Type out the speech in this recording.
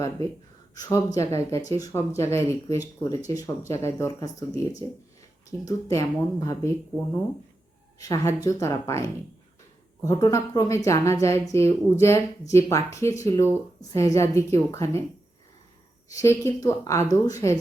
পারবে। সব জায়গায় গেছে, সব জায়গায় রিকোয়েস্ট করেছে, সব জায়গায় দরখাস্ত দিয়েছে, কিন্তু তেমনভাবে কোনো সাহায্য তারা পায়নি। ঘটনাক্রমে জানা যায় যে উজাইর যে পাঠিয়েছিল শেহজাদিকে ওখানে, সে কিন্তু আদৌ।